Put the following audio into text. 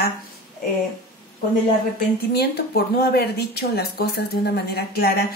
Con el arrepentimiento por no haber dicho las cosas de una manera clara.